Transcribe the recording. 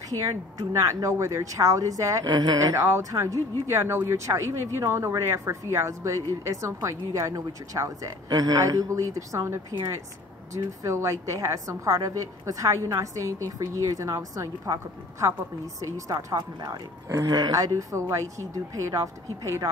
Parent do not know where their child is at at all times. You gotta know where your child, even if you don't know where they're at for a few hours, but at some point you gotta know where your child is at. I do believe that some of the parents do feel like they had some part of it, because how you not say anything for years and all of a sudden you pop up and you say you start talking about it. I do feel like he paid off.